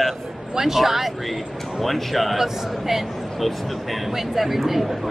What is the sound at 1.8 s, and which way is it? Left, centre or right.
Speech, centre.